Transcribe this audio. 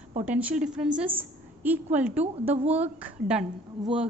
Potential difference is equal to the work done. Work.